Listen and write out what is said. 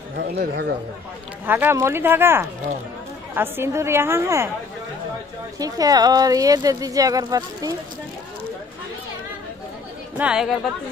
नहीं, धागा है। धागा, मोली धागा। हाँ। और सिंदूर यहाँ है, ठीक है। और ये दे दीजिए अगरबत्ती ना, अगरबत्ती।